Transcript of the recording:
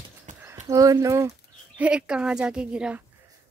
Oh no, एक कहाँ जाके गिरा।